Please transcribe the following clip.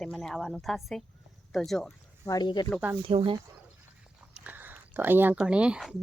મને આવવાનું થશે. તો જો વાડીએ કેટલું કામ થયું હે. તો અહીંયા કણે.